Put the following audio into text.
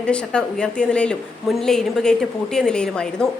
Shutter ഉയർത്തിയ നിലയിലും മുന്നിലെ ഇരുമ്പ് ഗേറ്റ് പൂട്ടിയ നിലയിലുമായിരുന്നു.